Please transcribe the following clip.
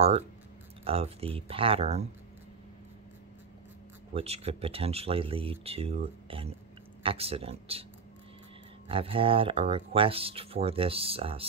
Part of the pattern, which could potentially lead to an accident. I've had a request for this